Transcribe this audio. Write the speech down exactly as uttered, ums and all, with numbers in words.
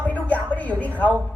ผิดทุกอย่างไม่ได้อยู่ที่เขา